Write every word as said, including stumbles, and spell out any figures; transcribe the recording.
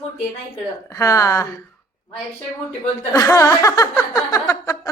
मोठी आहे ना इकडं. हा. माझ्यापेक्षा मोठी कोणतं.